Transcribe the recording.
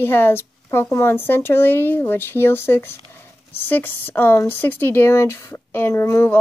He has Pokemon Center Lady, which heals 60 damage and remove